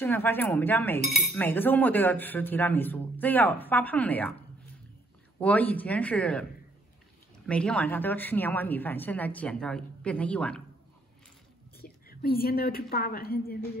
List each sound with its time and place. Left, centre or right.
0.0 s speech: centre
5.4 s speech: centre
7.4 s speech: centre
11.8 s a woman's voice: left